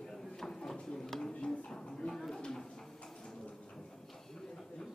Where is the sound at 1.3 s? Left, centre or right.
Left.